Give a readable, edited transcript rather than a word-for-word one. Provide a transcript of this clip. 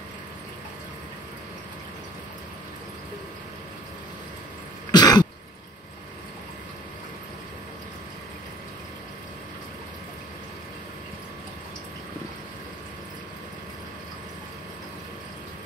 (no speech)